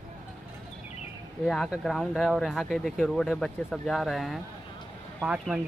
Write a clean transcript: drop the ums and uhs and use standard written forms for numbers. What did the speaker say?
ये यहाँ का ग्राउंड है और यहाँ के देखिए रोड है, बच्चे सब जा रहे हैं। 5 मंजिल।